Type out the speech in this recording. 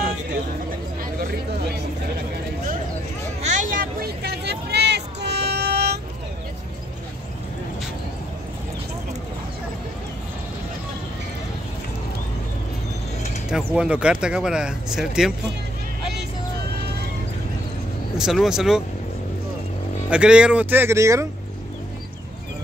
¡Ay, agüita de fresco! Están jugando cartas acá para hacer tiempo. Un saludo, un saludo. ¿A qué llegaron ustedes? ¿A qué llegaron?